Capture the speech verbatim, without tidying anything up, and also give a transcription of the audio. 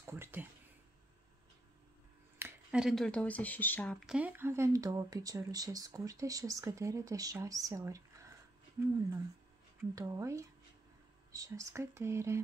Scurte. În rândul douăzeci și șapte avem două piciorușe scurte și o scădere de șase ori. unu, doi și o scădere.